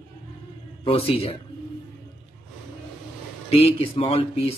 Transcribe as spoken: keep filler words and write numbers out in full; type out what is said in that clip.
Procedure: take small piece.